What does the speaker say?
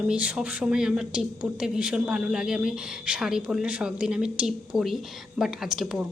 আমি সব সময় আমার টিপ পরতে ভীষণ ভালো লাগে। আমি শাড়ি পরলে সব দিন আমি টিপ পরি, বাট আজকে পরবো।